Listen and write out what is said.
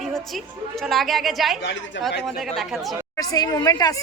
হচ্ছি, চলো আগে আগে যাই, তাও তোমাদেরকে দেখাচ্ছি। সেই মোমেন্ট আসছে।